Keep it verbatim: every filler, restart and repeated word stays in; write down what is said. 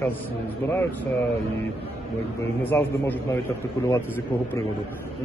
Час збираються і, ну, якби не завжди можуть навіть артикулювати, з якого приводу.